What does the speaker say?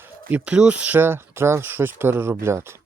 І плюс ще треба щось переробляти.